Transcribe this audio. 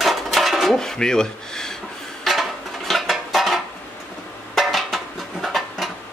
Oof, nearly.